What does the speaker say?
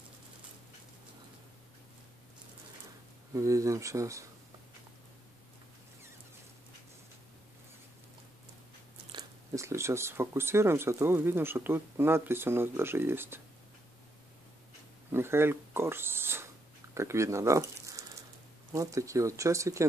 Видим сейчас. Если сейчас сфокусируемся, то увидим, что тут надпись у нас даже есть. Михаил Корс. Как видно, да? Вот такие вот часики.